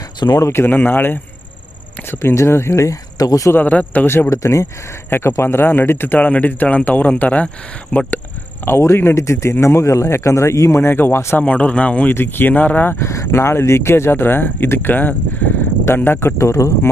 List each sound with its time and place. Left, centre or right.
0.3 s speech: left
3.2 s speech: left
3.5 s speech: centre
8.6 s speech: left
11.3 s speech: centre
13.1 s speech: left
16.4 s speech: left